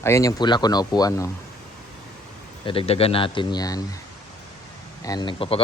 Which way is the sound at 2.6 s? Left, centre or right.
Centre.